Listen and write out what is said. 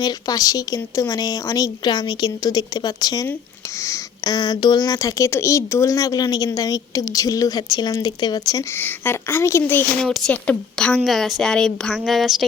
পাশেই কিন্তু মানে অনেক গ্রামে কিন্তু দেখতে পাচ্ছেন দোলনা থাকে। তো এই দোলনাগুলো নিয়ে কিন্তু আমি একটু ঝুল্লু খাচ্ছিলাম, দেখতে পাচ্ছেন। আর আমি কিন্তু এখানে উঠছি একটা ভাঙ্গা গাছে, আর এই ভাঙ্গা গাছটা।